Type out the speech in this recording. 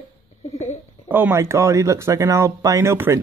Oh my god, he looks like an albino print.